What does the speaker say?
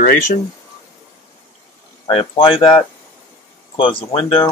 I apply that, close the window.